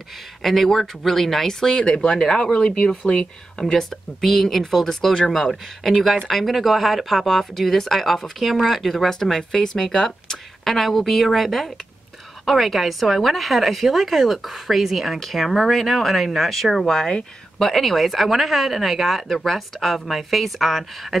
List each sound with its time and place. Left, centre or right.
0.4 s speech: centre; by 3.8 s left
4.2 s a woman's voice: centre